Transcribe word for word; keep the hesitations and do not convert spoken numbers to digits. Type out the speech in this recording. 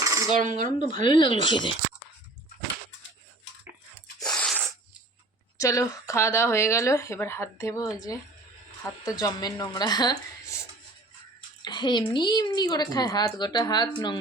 গরম গরম তো ভালোই লাগলো খেতে। চলো খাওয়া দাওয়া হয়ে গেল, এবার হাত দেবো। ওই যে হাত তো জম্মের নোংরা, এমনি এমনি করে খায় হাত, গোটা হাত নোংরা।